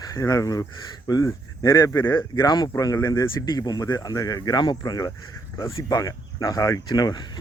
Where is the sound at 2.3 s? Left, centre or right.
Left.